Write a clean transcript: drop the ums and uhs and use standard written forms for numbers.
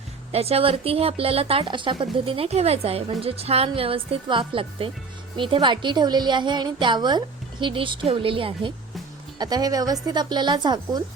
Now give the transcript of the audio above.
त्याच्यावरती हे आपल्याला ताट अशा पद्धतीने ठेवायचं आहे, म्हणजे छान व्यवस्थित वाफ लागते. मी इथे वाटी ठेवलेली आहे आणि त्यावर ही डिश ठेवलेली आहे. आता हे व्यवस्थित आपल्याला झाकून.